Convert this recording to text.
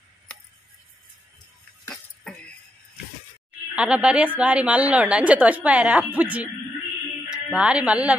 ಅರ ಬರಿಯಸ್ ಬಾರಿ ಮಲ್ಲೋಣ ಅಂಚ ತೋಷ್ಪಾಯರ ಅಪ್ಪುಜಿ ಬಾರಿ ಮಲ್ಲ.